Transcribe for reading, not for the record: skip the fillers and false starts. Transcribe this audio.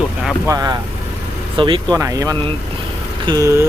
จุดนะครับว่า สวิตช์ตัวไหนมัน คือ